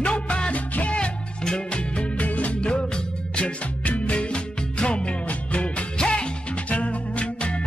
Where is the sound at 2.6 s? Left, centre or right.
Left.